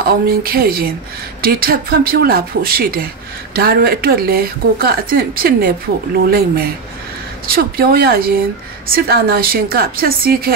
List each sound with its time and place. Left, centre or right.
0.0 s speech: right